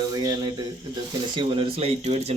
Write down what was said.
ചെയ്യാനായിട്ട് ഇത്. പിന്നെ ശിവനൊരു സ്ലേറ്റ് മേടിച്ചിട്ടുണ്ട്.